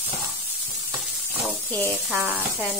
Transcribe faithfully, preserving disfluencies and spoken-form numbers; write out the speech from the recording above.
โอเคค่ะแค่